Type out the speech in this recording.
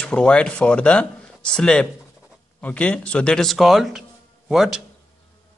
Provide for the slave. Okay, so that is called what?